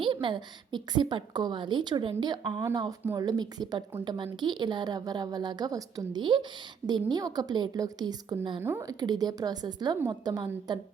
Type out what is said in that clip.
Mixie పట్టుకోవాలి. చూడండి, on off మోడ్లో మిక్సీ పట్టుకుంటే మనకి ఇలా రవ్వ రవ్వలాగా వస్తుంది. దీన్ని ఒక ప్లేట్లోకి తీసుకున్నాను. ఇక్కడ ఇదే ప్రాసెస్లో మొత్తం అంతా.